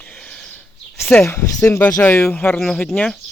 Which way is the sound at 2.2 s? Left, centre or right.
Centre.